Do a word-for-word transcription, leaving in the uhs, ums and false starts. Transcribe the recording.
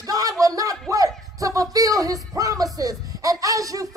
God will not work to fulfill his promises. And as you